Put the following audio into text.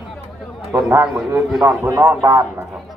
ต้นทางมืออื่นพี่น้องเพื่อนนอนบ้านนะครับ